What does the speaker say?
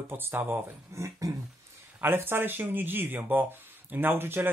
Podstawowej. Ale wcale się nie dziwię, bo nauczyciele